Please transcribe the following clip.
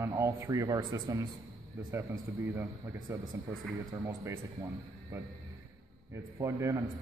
On all three of our systems. This happens to be the, like I said, the Cimplicity. It's our most basic one, but it's plugged in. I'm just